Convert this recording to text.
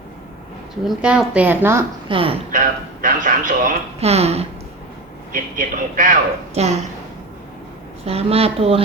098เนาะค่ะ ครับ332 ค่ะ 7769 จ้ะสามารถโทร